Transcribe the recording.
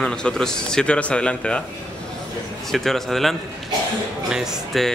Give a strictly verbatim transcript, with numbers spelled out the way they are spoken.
Nosotros siete horas adelante, ¿verdad? Siete horas adelante. Este...